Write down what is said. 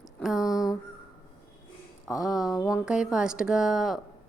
వంకాయ ఫాస్ట్గా.